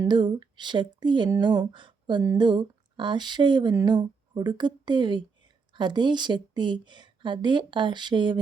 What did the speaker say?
ಒಂದು ಶಕ್ತಿಯನ್ನು, ಒಂದು ಆಶ್ರಯವನ್ನು ಹುಡುಕುತ್ತೇವೆ. ಅದೇ ಶಕ್ತಿ, ಅದೇ ಆಶ್ರಯ.